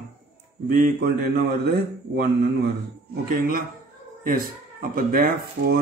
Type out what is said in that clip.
B equal to என்ன வருது? ஒன்னுன்னு வருது. ஓகேங்களா? எஸ். அப்போ தேர்ஃபோர்.